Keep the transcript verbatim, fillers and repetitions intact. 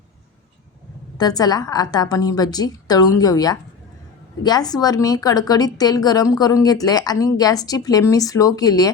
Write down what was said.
तर चला आता आपण ही भजी तळून घेऊया. गॅसवर मी कडकडीत तेल गरम करून घेतले आणि गॅसची फ्लेम मी स्लो केली आहे.